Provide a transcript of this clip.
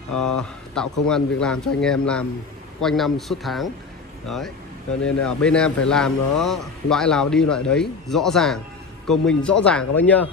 Tạo công ăn việc làm cho anh em làm quanh năm suốt tháng. Đấy, cho nên là bên em phải làm nó loại nào đi loại đấy, rõ ràng, công minh rõ ràng các bác nhá.